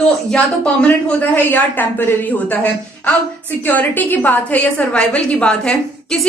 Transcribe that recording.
तो या तो परमानेंट होता है या टेम्पररी होता है। अब सिक्योरिटी की बात है या सर्वाइवल की बात है, किसी।